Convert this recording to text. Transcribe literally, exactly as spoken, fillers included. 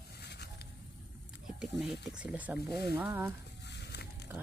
Hitik na hitik sila sa bunga.